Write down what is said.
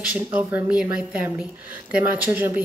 Over me and my family, that my children be.